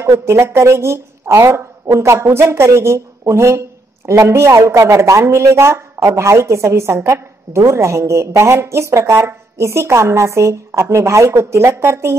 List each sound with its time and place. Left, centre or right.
0.0 s speech: right